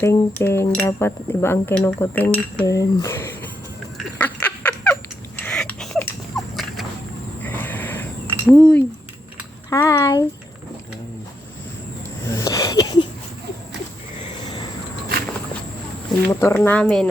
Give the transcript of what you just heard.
Ting-ting. Dapat iba ang kinukuting-ting. Uy! Hi! Yung motor namin.